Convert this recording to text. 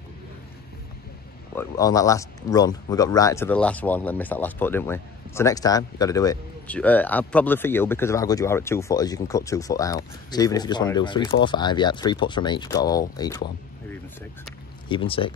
On that last run, we got right to the last one and missed that last putt, didn't we? So next time, you got to do it. Probably for you, because of how good you are at 2 footers, you can cut 2 foot out. So even if you just want to do 3, 4, 5, yeah, 3 putts from each, got all each one. Maybe even 6. Even 6.